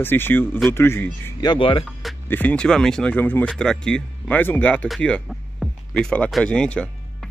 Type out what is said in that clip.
Assistir os outros vídeos. E agora, definitivamente, nós vamos mostrar aqui mais um gato aqui, ó. Veio falar com a gente, ó.